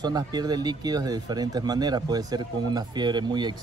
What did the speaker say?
Personas pierden líquidos de diferentes maneras, puede ser con una fiebre muy